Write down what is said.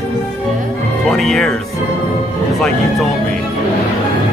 20 years. Just like you told me.